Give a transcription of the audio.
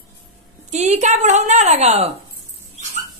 टीका बुढ़ऊ ना लगाओ।